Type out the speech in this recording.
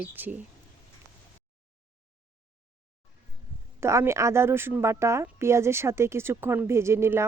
নিচ্ছি। তো আমি আদা রসুন বাটা পেঁয়াজের সাথে কিছুক্ষণ ভেজে নিলাম।